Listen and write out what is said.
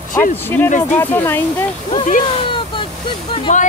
Ați și renovat-o înainte? Putin? Vai,